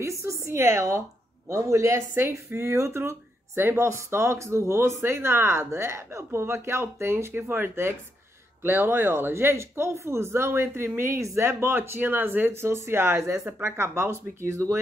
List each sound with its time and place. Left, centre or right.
0.0 s a sound: right
1.5 s speech: right
11.0 s speech: right
12.6 s speech: right